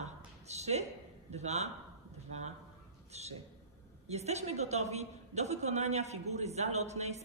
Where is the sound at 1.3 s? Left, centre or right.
Right.